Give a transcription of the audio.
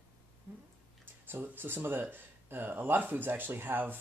So some of the a lot of foods actually have